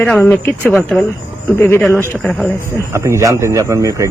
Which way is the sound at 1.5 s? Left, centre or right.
Left.